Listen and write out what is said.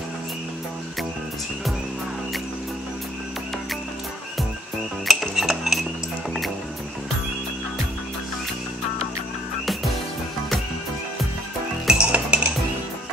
It's really hot.